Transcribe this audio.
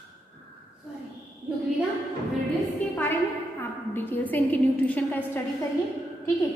Euglena विरिडिस के बारे में आप डिटेल से इनके न्यूट्रिशन का स्टडी करिए, ठीक है।